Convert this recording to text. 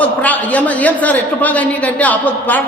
ఏం సార్ ఎట్లా బాగా నీకంటే అప్పుడు.